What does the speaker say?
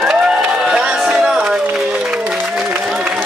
Pass it on you.